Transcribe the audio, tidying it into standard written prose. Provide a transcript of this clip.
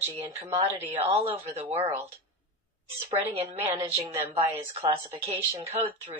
And commodity all over the world, spreading and managing them by his classification code through.